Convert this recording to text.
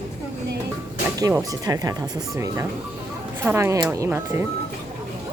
아낌없이 탈탈 다 썼습니다. 사랑해요, 이마트.